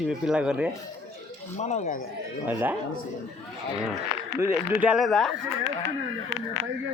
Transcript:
పిల్ల గొర్రె మనం కాదు. అదా? నువ్వు తేలేదా?